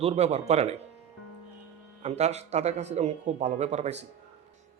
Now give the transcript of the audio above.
দুর্ব্যবহার করে নাই। আমি তাদের কাছে আমি খুব ভালো ব্যবহার পাইছি।